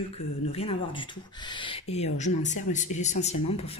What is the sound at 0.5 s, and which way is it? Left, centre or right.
Speech, centre.